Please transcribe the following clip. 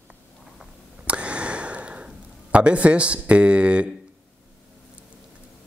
A veces,